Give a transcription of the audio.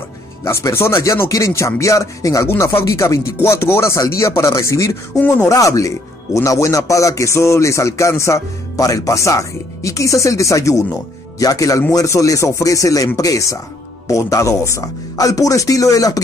Las personas ya no quieren chambear en alguna fábrica 24 horas al día para recibir un honorable, una buena paga que solo les alcanza para el pasaje y quizás el desayuno, ya que el almuerzo les ofrece la empresa bondadosa, al puro estilo de las